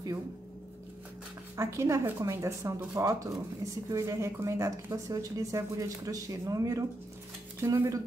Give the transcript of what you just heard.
Fio. Aqui na recomendação do rótulo, esse fio ele é recomendado que você utilize a agulha de crochê de número.